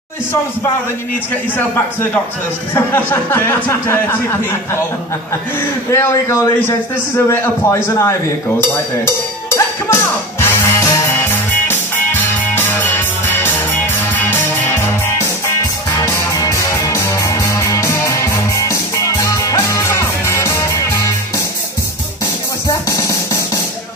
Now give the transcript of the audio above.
This song's about, then you need to get yourself back to the doctors, because that means you're dirty, dirty people. Here we go, ladies and gents. This is a bit of Poison Ivy. It goes like this. Hey, come on! Hey, come on! What's that?